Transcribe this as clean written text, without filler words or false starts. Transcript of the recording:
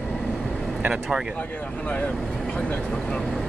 And a target. 하나에 확인해.